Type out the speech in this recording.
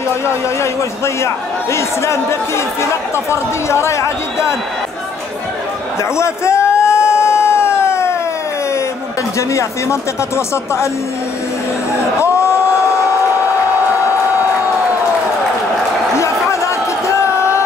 يا يا يا واش ضيع اسلام بكير في لقطة فردية رائعة جدا. العوافي الجميع في منطقة وسط يفعلها.